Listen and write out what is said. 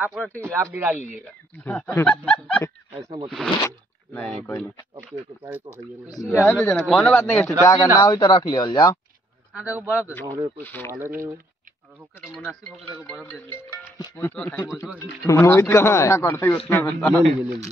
आपको ठीक है, आप गिरा लीजिएगा। ऐसा मत करिए। नहीं, कोई नहीं। अब तो एक तो है ही नहीं। कोनो बात नहीं है चाचा, अगर ना हुई तो रख लियल जाओ। हाँ देखो बर्फ दे दो। कोई सवाल ही नहीं है। होके तो मुनासिब होके देखो बर्फ दे दिया। मोहित खाई, मोहित। मोहित कहाँ है? करते उतना। ले लीजिए, ले लीजिए।